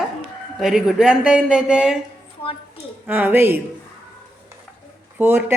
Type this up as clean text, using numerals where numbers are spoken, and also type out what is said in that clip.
Very good. ఎంత అయింది అయితే? 40. వెయ్యి. 4.